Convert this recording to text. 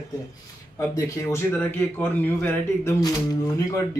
सकते हैं। अब देखिए उसी तरह की एक और न्यू वैरायटी एकदम यूनिक और।